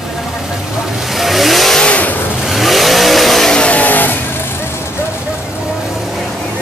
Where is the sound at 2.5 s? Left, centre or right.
Centre.